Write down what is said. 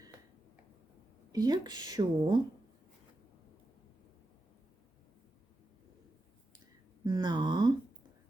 Якщо на